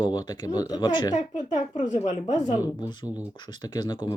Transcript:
Таке Ну, вообще. Так прозивали, Базалук. Бузулук, щось таке знакоме.